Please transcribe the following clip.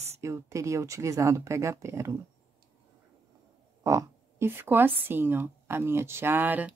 Eu teria utilizado pega-pérola. Ó, e ficou assim, ó, a minha tiara.